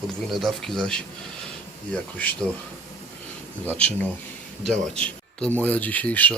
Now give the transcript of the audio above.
Podwójne dawki zaś i jakoś to zaczyna działać. To moja dzisiejsza.